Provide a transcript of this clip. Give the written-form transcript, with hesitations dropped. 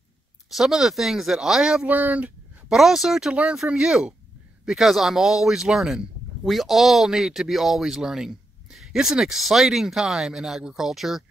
Some of the things that I have learned, but also to learn from you, because I'm always learning. We all need to be always learning. It's an exciting time in agriculture.